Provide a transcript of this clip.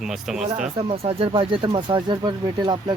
मस्त मस्त. असं मसाजर पाहिजे तर मसाजर पण भेटेल आपल्या.